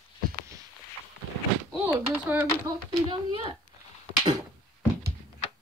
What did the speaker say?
Oh, I guess I haven't talked you down yet.